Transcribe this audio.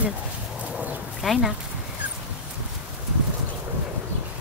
Kleiner.